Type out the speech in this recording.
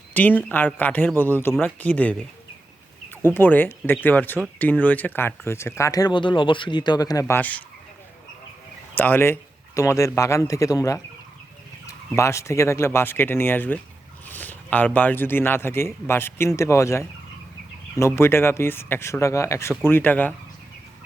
Tin আর কাঠের বদল তোমরা কি দেবে? উপরে দেখতে পাচ্ছ টিন রয়েছে, কাঠ রয়েছে। কাঠের বদল অবশ্যই দিতে হবে এখানে বাঁশ। তাহলে তোমাদের বাগান থেকে তোমরা বাঁশ থেকে থাকলে বাঁশ কেটে নিয়ে আসবে, আর বাঁশ যদি না থাকে বাঁশ কিনতে পাওয়া যায়, 90 টাকা পিস, 100 টাকা, 120 টাকা।